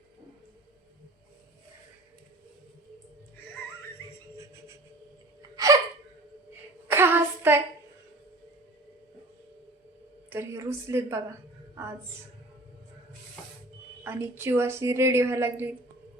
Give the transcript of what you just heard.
का हसताय? तर हे रुसलेत बघा आज. आणि चिव अशी रेडी व्हायला लागली.